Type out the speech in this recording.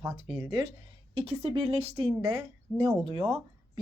Sıfat fiildir. İkisi birleştiğinde ne oluyor?